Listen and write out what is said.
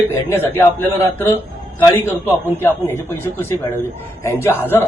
फेडण्यासाठी आपल्याला रात्र काळी करतो आपण की आपण ह्याचे पैसे कसे फेडायचे. ह्यांचे हजार.